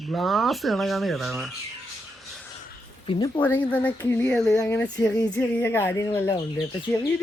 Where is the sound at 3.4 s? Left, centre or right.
Centre.